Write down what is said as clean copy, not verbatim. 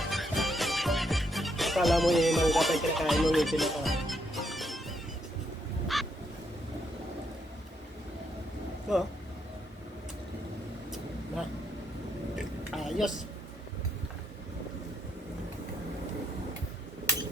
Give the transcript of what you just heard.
Akala mo eh, mangga pa yung kinakain mo, ngipin na pa. Oh. Na. Ayos.